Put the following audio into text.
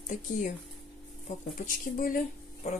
Такие покупочки были.